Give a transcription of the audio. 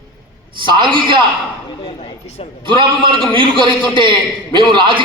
సాంఘిక దురభిమానికి మీరు కలుగుతుంటే మేము రాజకీయ.